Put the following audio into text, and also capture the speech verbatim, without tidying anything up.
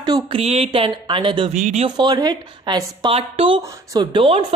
To create an another video for it as part two. So don't